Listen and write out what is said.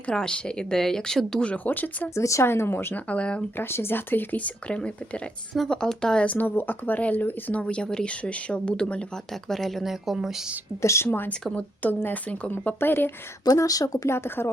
Краща ідея. Якщо дуже хочеться, звичайно, можна, але краще взяти якийсь окремий папірець. Знову Алтая, знову аквареллю, і знову я вирішую, що буду малювати аквареллю на якомусь дешманському тонесенькому папері, бо нащо купляти хороший.